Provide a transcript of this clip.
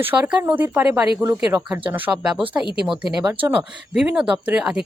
সরকার নদীর পাড়ে বাড়িগুলোকে রক্ষার জন্য সব ব্যবস্থা ইতিমধ্যে নেবার জন্য বিভিন্ন দপ্তরের।